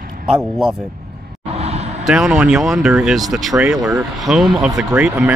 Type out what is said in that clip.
I love it. Down on yonder is the trailer, home of the Great American.